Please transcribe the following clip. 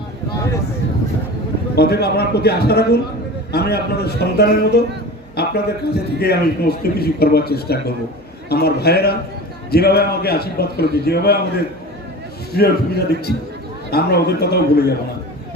অতএব আপনার প্রতি আশা রাখুন, আমি আপনাদের সন্তানের মতো আপনাদের কাছে থেকে আমি সমস্ত কিছু করবার চেষ্টা করব। আমার ভাইয়েরা যেভাবে আমাকে আশীর্বাদ করেছে, যেভাবে আমাদের সুযোগ সুবিধা দিচ্ছে, আমরা ওদের কথাও ভুলে যাব না।